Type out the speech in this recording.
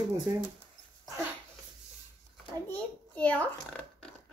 보세요. 어디 있지요?